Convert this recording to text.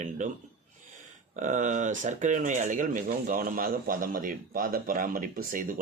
வேண்டும். சர்க்கரை நோயாளிகள் மிகவும் கவனமாக பாத பராமரிப்பு செய்து.